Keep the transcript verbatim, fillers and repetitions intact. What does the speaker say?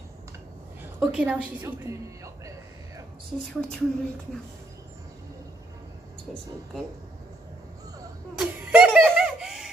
Okay, now she's eating. She's watching right now. She's eating.